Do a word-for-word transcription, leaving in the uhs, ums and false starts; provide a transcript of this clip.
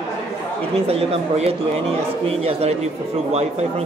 It means that you can project to any screen just directly through Wi-Fi from